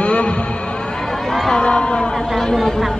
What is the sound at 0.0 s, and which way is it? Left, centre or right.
Vehicle, left.